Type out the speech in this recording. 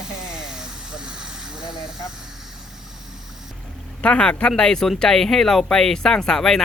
ทุกคนดูได้เลยนะครับ ถ้าหากท่านใดสนใจให้เราไปสร้างสระว่ายน้ำ